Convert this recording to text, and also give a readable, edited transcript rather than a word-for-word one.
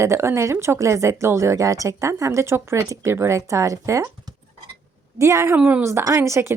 De önerim, çok lezzetli oluyor gerçekten. Hem de çok pratik bir börek tarifi. Diğer hamurumuzu da aynı şekilde.